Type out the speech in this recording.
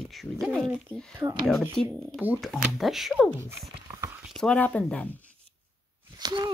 Shoe, isn't it? Dorothy put on the shoes. So what happened then?